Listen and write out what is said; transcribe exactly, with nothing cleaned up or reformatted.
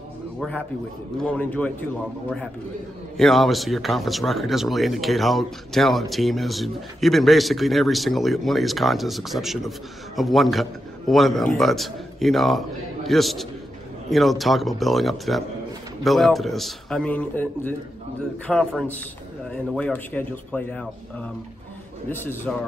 We're happy with it. We won't enjoy it too long, but we're happy with it. You know, obviously your conference record doesn't really indicate how talented a team is. You've been basically in every single one of these contests, exception of, of one, one of them. Yeah. But, you know, just, you know, talk about building up to that, building well, up to this. I mean, the, the conference uh, and the way our schedule's played out, um, this is our